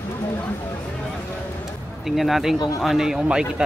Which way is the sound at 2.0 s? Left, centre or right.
Centre.